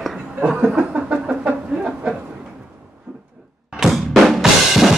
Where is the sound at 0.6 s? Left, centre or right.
Right.